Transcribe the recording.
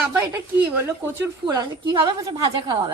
আবার এটা কি বললো? কচুর ফুল। আমি কি হবে? বলছে ভাজা খাওয়া হবে।